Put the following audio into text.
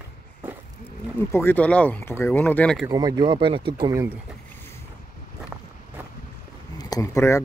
Un poquito al lado, porque uno tiene que comer. Yo apenas estoy comiendo. Compré algo.